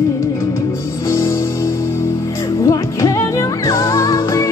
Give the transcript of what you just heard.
Why can't you love me?